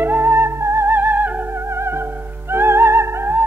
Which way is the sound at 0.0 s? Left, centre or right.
Right.